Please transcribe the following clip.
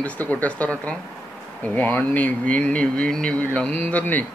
కనిపిస్తే కొట్టేస్తారట్రా వాణ్ణి వీణ్ణి వీణ్ణి వీళ్ళందరినీ.